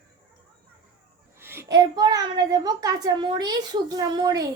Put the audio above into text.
এরপর আমরা দেব কাঁচামরিচ, শুকনা মরিচ।